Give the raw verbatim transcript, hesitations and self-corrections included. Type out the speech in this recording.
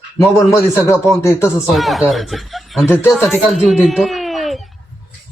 Mobile मध्ये सगळं पाहून ते तसं स्वयंपाक करायचं आणि ते त्यासाठी काल जीव देईन तो.